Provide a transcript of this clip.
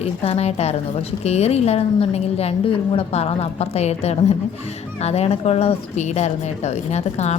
ഇരുത്താനായിട്ടായിരുന്നു. പക്ഷെ കയറിയില്ലായിരുന്നുണ്ടെങ്കിൽ രണ്ടുപേരും കൂടെ പറന്ന് അപ്പുറത്തെ എഴുത്ത് കിടന്നു തന്നെ അതേ കണക്കുള്ള സ്പീഡായിരുന്നു കേട്ടോ. ഇതിനകത്ത്.